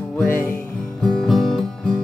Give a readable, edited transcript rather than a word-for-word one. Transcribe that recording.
Away.